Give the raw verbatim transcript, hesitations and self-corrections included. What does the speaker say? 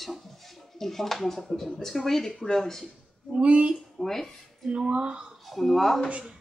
Comprendre comment ça fonctionne. Est-ce que vous voyez des couleurs ici? Oui. Oui. Noir. Noir.